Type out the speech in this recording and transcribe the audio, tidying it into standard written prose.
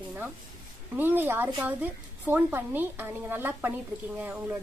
நீங்க யாருக்காவது ஃபோன் பண்ணி நீங்க நல்லா பண்ணிட்டு இருக்கீங்க, உங்களோட